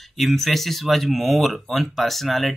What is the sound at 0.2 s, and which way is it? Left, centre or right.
Speech, centre.